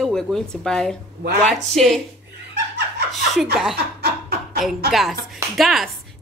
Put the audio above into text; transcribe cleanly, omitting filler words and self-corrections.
We're going to buy waakye, sugar, and gas. Gas.